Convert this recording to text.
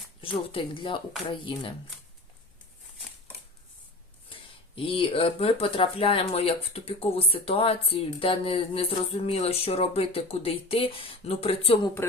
Жовтень для України. І ми потрапляємо як в тупікову ситуацію, де не зрозуміло, що робити, куди йти. Ну при цьому при